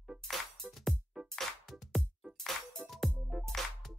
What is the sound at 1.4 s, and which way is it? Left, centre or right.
Music, centre.